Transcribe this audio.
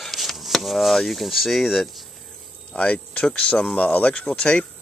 You can see that I took some electrical tape.